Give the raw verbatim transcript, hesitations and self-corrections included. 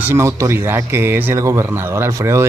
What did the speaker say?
Autoridad que es el gobernador Alfredo.